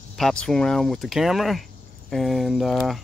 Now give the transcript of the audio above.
Pop's fooling around with the camera, and